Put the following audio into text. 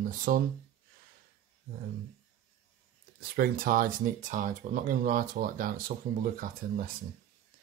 The sun, spring tides, neap tides, but I'm not going to write all that down. It's something we'll look at in lesson.